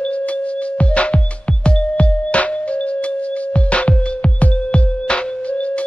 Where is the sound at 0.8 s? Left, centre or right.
Left.